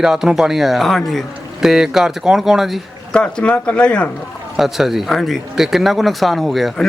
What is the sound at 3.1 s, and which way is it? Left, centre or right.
Speech, centre.